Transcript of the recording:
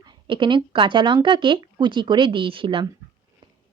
এখানে কাঁচা লঙ্কাকে কুচি করে দিয়েছিলাম।